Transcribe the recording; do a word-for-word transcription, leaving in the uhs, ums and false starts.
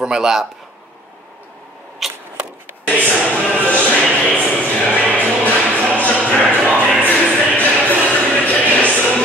My lap.